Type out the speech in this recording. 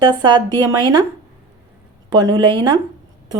కష్టసాధ్యమైన పనులైనా.